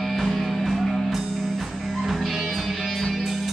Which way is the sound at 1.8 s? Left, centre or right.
Centre.